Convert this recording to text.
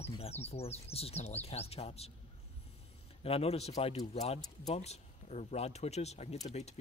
Back and forth. This is kind of like half chops. And I notice if I do rod bumps or rod twitches, I can get the bait to be